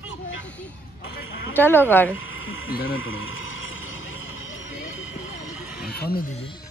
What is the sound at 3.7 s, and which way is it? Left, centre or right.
Horse, left.